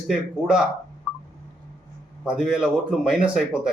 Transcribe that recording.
కూడా 10,000 ఓట్లు మైనస్ అయిపోతాయి.